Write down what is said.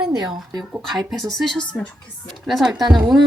할인돼요. 이거 꼭 가입해서 쓰셨으면 좋겠어요. 그래서 일단은 오늘.